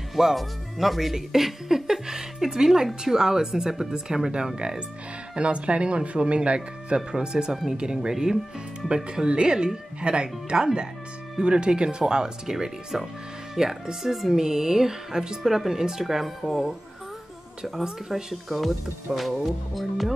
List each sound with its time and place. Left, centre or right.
0.1 s speech: centre
1.1 s music: centre
3.0 s speech: centre
4.6 s speech: right
7.1 s speech: right
8.8 s speech: right
12.0 s speech: right
18.3 s speech: centre